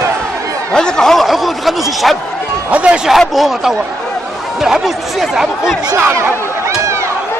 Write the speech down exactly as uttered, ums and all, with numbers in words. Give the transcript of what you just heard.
هذيك حكومة الغنوشي الشعب، هذا ايش يحبوا هما توا، ما يحبوش السياسة، يحبوا قوة الشعب يحبوا.